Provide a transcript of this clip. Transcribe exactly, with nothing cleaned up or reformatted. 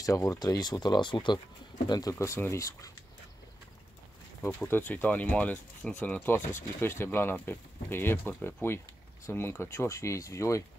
Ăștia vor trăi o sută la sută pentru că sunt riscuri. Vă puteți uita, animale sunt sănătoase, sclipește blana pe, pe iepuri, pe pui, sunt mâncăcioși, ei vioi.